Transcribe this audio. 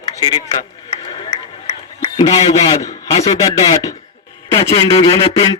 सिरीजचा. धाव बाद. हा सुद्धा डॉट. त्या चेंडू घेऊन.